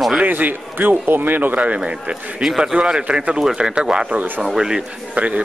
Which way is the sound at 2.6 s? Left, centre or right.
Right.